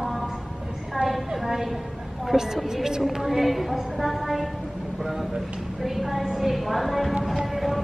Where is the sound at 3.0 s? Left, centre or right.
Centre.